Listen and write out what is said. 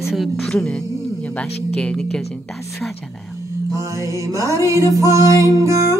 부르는 맛있게 느껴진 따스하잖아요. I married a fine girl.